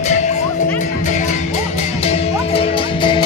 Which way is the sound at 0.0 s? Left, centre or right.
Left.